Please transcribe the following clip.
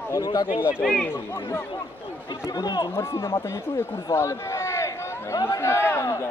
On i tak odleciał. Morfinę ma to nie czuję, kurwa, ale... Jak morfina przestanie działać.